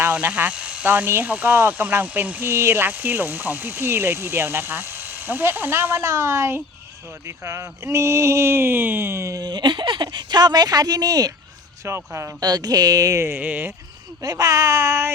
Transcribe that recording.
เรานะคะ ตอนนี้เขาก็กำลังเป็นที่รักที่หลงของพี่ๆเลยทีเดียวนะคะ น้องเพชรหันหน้ามาหน่อย สวัสดีครับ นี่ ชอบไหมคะที่นี่ ชอบครับ โอเค บ๊ายบาย